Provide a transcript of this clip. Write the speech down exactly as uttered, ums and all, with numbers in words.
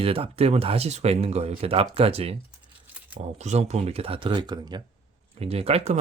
이제 납땜은 다 하실 수가 있는 거예요. 이렇게 납까지 어, 구성품 이렇게 다 들어있거든요. 굉장히 깔끔한.